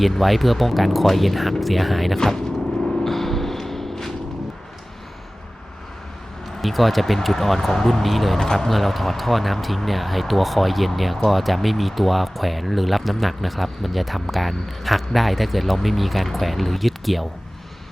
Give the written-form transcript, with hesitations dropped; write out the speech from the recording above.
เย็นไว้เพื่อป้องกันคอยเย็นหักเสียหายนะครับ นี่ก็จะเป็นจุดอ่อนของรุ่นนี้เลยนะครับ เมื่อเราถอดท่อน้ำทิ้งเนี่ยไอตัวคอยเย็นเนี่ยก็จะไม่มีตัวแขวนหรือรับน้ำหนักนะครับ มันจะทำการหักได้ถ้าเกิดเราไม่มีการแขวนหรือยึดเกี่ยว